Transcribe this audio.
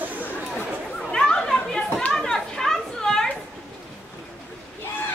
Now that we have found our counselors,